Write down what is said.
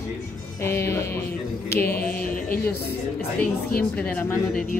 Que ellos estén siempre de la mano de Dios.